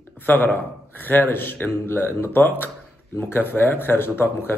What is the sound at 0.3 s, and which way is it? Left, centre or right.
A man's voice, left.